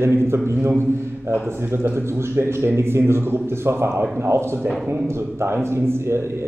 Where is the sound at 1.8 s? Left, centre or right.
Right.